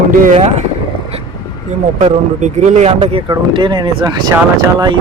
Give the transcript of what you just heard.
ఉండి ఈ 32 డిగ్రీల ఎండకి ఇక్కడ ఉంటే నేను నిజంగా చాలా చాలా.